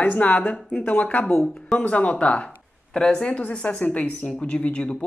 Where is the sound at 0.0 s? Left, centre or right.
Left.